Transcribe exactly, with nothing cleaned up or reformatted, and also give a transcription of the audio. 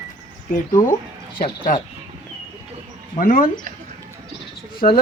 पेटू शकतात. म्हणून सलग.